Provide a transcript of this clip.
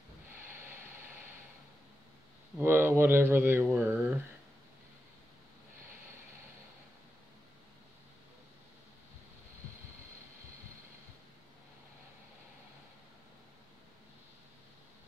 Well, whatever they were.